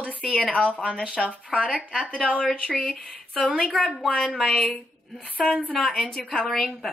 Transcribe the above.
To see an Elf on the Shelf product at the Dollar Tree. So I only grabbed one. My son's not into coloring, but